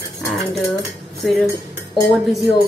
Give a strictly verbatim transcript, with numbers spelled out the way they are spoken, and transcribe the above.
And फिर और busy हो।